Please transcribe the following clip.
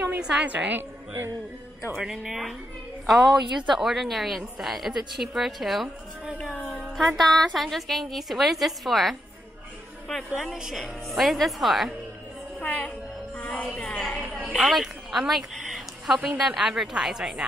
Only size, right? In The Ordinary. Oh, use The Ordinary instead. Is it cheaper too? Ta-da! Ta-da! Sandra's getting these. What is this for? For blemishes. What is this for? For eye bag. I'm like helping them advertise right now.